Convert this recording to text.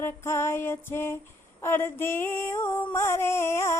ખાય છે. અડધી ઉંમરે.